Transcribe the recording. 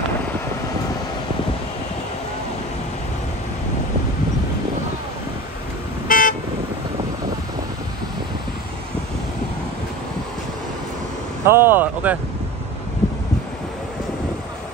Thôi, ok.